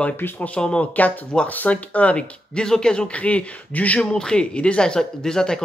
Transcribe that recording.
Aurait pu se transformer en 4 voire 5-1 avec des occasions créées, du jeu montré et des attaquants.